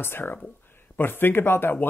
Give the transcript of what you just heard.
Terrible. But think about that one.